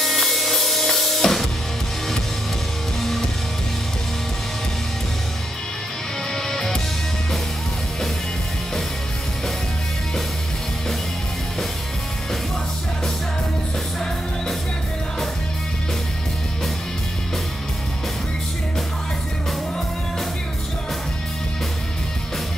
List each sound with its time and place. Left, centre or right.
0.0 s music: centre
3.0 s music: centre
6.3 s music: centre